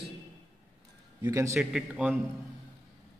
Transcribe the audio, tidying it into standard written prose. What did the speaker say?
You can set it on.